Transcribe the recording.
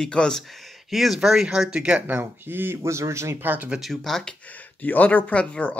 Because he is very hard to get now. He was originally part of a 2-pack. The other Predator